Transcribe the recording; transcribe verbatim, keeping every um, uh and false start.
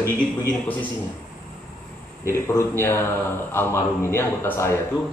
Gigit begini posisinya. Jadi perutnya almarhum ini, anggota saya tuh.